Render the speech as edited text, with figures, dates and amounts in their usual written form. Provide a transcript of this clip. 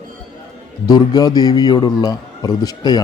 ദുർഗാദേവിയോടുള്ള പ്രതിഷ്ഠയാണ്.